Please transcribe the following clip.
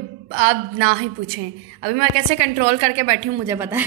आप ना ही पूछें, अभी मैं कैसे कंट्रोल करके बैठी हूँ मुझे पता है।